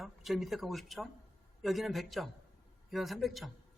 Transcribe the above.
제일 밑에 건 50점, 여기는 100점, 이건 300점.